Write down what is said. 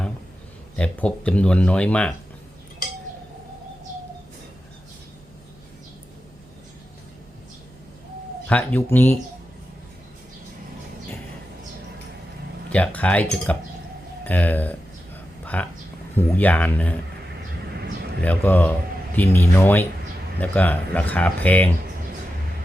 แต่พบจำนวนน้อยมาก พระยุคนี้ จะคล้ายจะกับ พระหูยานนะฮะ แล้วก็ที่มีน้อยแล้วก็ราคาแพง